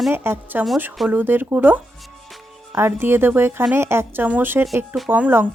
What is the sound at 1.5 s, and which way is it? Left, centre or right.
Speech, right.